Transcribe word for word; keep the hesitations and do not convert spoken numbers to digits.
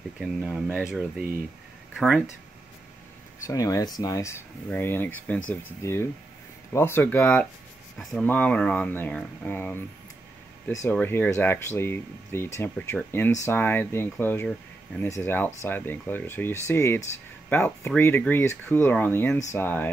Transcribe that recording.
It can uh, measure the current. So anyway, it's nice, very inexpensive to do. I've also got a thermometer on there. Um, this over here is actually the temperature inside the enclosure, and this is outside the enclosure. So you see it's about three degrees cooler on the inside.